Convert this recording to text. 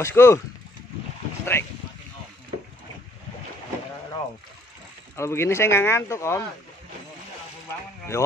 Bosku, strike. Kalau begini saya nggak ngantuk, Om.